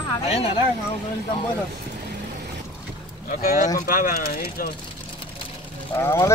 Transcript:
Hay naranja, vamos a ver si están buenos. Ok, voy a comprar bananitos. Vámonos.